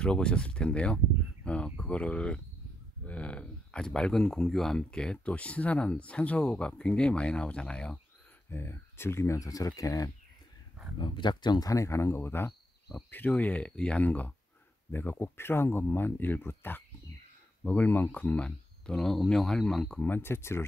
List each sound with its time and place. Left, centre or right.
0.0 s speech: centre
8.5 s speech: left
9.4 s speech: left
11.6 s speech: left
13.3 s speech: left
14.9 s speech: left
18.9 s speech: centre
20.0 s speech: left